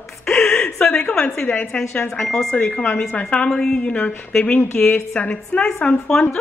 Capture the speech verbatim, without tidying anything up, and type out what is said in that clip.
So they come and say their intentions, and also they come and meet my family, you know, they bring gifts and it's nice and fun.